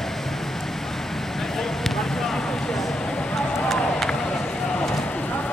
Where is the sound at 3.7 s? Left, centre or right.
Centre.